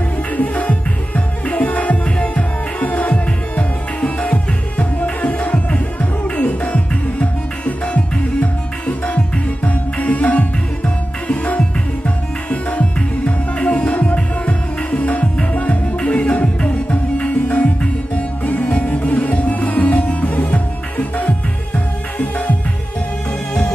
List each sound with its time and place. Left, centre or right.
0.4 s music: left